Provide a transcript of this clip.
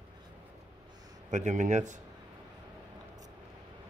Пойдем меняться.